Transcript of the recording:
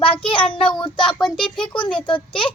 बाकी अन्न उरतं, आपण ते फेकून देतो ते.